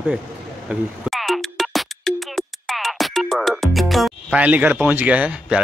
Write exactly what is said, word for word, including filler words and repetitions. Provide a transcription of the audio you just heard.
पे अभी फाइनली घर पहुंच गया है प्यारा।